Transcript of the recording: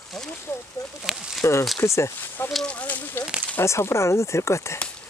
글쎄. 삽으로 안 해도 돼? 아, 삽으로 안 해도 될 것 같아.